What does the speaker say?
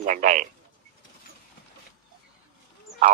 อยากได้